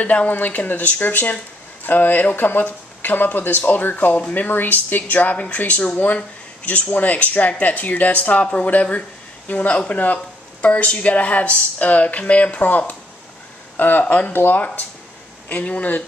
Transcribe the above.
Download link in the description. It'll come up with this folder called Memory Stick Drive Increaser 1. You just want to extract that to your desktop or whatever. You want to open up. First, you got to have command prompt unblocked, and you want to